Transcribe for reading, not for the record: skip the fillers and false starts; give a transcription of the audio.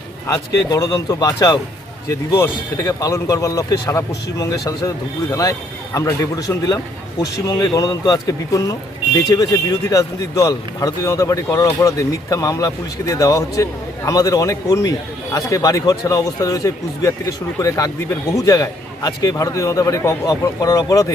আজকে গণতন্ত্র বাঁচাও যে দিবস, সেটাকে পালন করবার লক্ষ্যে সারা পশ্চিমবঙ্গের সাথে সাথে ধূপগুড়ি থানায় আমরা ডেপুটেশন দিলাম। পশ্চিমবঙ্গের গণতন্ত্র আজকে বিপন্ন। বেছে বেছে বিরোধী রাজনৈতিক দল ভারতীয় জনতা পার্টি করার অপরাধে মিথ্যা মামলা পুলিশকে দিয়ে দেওয়া হচ্ছে। আমাদের অনেক কর্মী আজকে বাড়িঘর ছাড়া অবস্থা রয়েছে। কুচবিহার থেকে শুরু করে কাকদ্বীপের বহু জায়গায় আজকে ভারতীয় জনতা পার্টি করার অপরাধে।